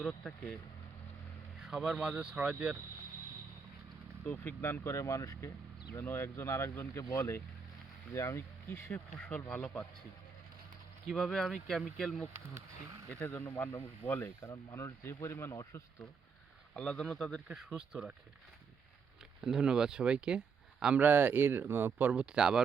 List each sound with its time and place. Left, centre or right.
1.6 s speech: centre
4.3 s speech: left
5.9 s speech: left
8.9 s a man's voice: centre
11.1 s speech: centre
13.1 s speech: left
14.5 s speech: left
16.7 s a man's voice: centre
17.7 s speech: centre
19.4 s speech: centre
21.0 s speech: right